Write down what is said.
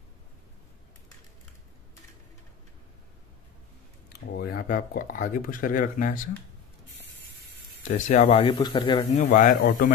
और यहाँ पे आपको आगे पुश करके रखना है ऐसे। जैसे आप आगे पुश करके रखेंगे वायर ऑटोमेटिक।